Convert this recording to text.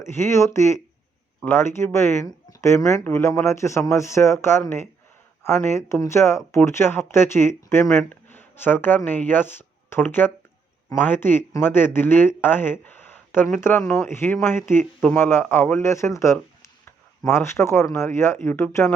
ही होती लाडकी बहीण पेमेंट विलंबनाची समस्या, कारणे आणि तुमच्या पुढच्या हप्त्याची पेमेंट सरकारने याच थोडक्यात माहितीमध्ये दिली आहे. तर मित्रांनो, ही माहिती तुम्हाला आवडली असेल तर महाराष्ट्र कॉर्नर या यूट्यूब चॅनल.